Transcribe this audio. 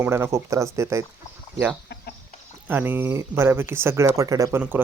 कोंबड्यांना खूप त्रास देत आहेत या. आणि बऱ्यापैकी सगळ्या पठाड्या पण क्रॉस.